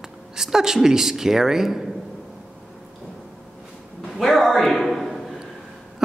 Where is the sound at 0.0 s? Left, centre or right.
Centre.